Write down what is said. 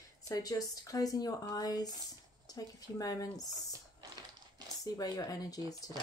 So just closing your eyes, take a few moments, see where your energy is today.